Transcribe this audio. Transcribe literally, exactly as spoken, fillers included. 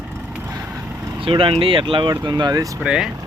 చూడండి ఎట్లా కొడుతుందో అది స్ప్రే.